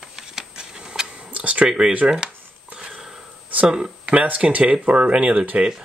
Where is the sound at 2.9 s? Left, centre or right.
Centre.